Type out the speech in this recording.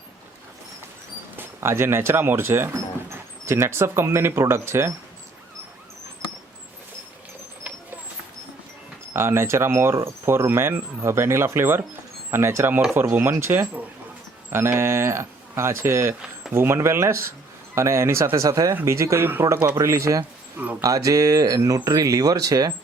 આ જે નેચરામોર છે, જે નેટસર્ફ કંપનીની પ્રોડક્ટ છે. આ Naturamore four main vanilla flavour, આ નેચરામોર ફોર વુમન છે અને આ છે વુમન વેલનેસ. અને એની સાથે સાથે બીજી કઈ પ્રોડક્ટ વાપરેલી છે? આ જે ન્યુટ્રી લીવર છે.